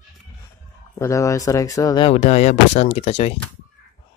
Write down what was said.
Ada Kaiser Excel ya, udah ya, bosan kita coy.